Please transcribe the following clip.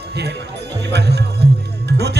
हे द्वितीय.